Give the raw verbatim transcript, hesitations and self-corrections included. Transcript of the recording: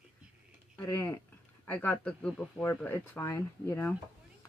I didn't, I got the glue before, but it's fine, you know.